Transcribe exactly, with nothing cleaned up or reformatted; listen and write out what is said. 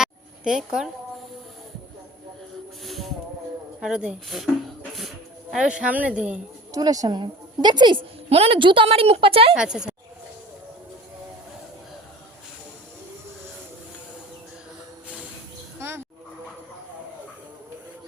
দে কর, আরো দে, আরো সামনে দে। চুলের সামনে দেখছিস, মনে হয় জুতা মারি মুখ পাচায়। আচ্ছা আচ্ছা।